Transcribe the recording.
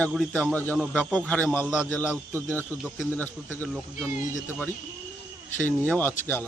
গুড়িতে আমরা যেন ব্যাপক হারে মালদা জেলা, উত্তর দিনাজপুর, দক্ষিণ দিনাজপুর থেকে লোকজন নিয়ে যেতে পারি, সেই নিয়েও আজকে আলোচনা।